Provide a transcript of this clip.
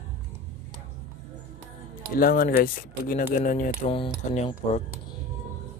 Kailangan guys, pag ginagano nyo itong kanyang fork,